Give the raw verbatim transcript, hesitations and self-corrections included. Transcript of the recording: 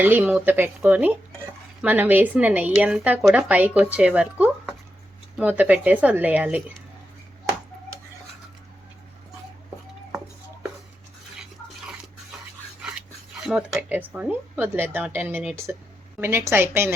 మళ్ళీ మూత పెట్టుకొని మనం వేసిన నెయ్యి అంతా కూడా పైకి వచ్చే వరకు మూత పెట్టేసి వదిలేయాలి. మూత పెట్టేసుకొని వదిలేద్దాం ten minutes. Minutes అయిపోయింది.